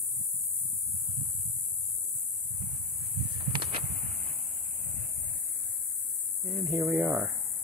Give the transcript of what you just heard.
And here we are.